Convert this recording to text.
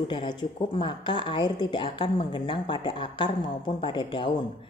Udara cukup, maka air tidak akan menggenang pada akar maupun pada daun.